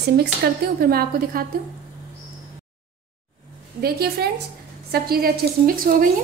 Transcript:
इसे मिक्स करती हूँ, फिर मैं आपको दिखाती हूँ। देखिए फ्रेंड्स, सब चीज़ें अच्छे से मिक्स हो गई हैं।